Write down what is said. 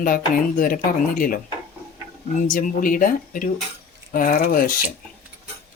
ഉണ്ടാക്കണേന്ന് ഇതുവരെ പറഞ്ഞില്ലല്ലോ. ഇഞ്ചമ്പുളിയുടെ ഒരു വേറെ വേർഷൻ.